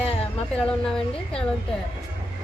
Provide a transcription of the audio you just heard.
మా పిల్లలు ఉన్నామండి. పిల్లలు ఉంటే.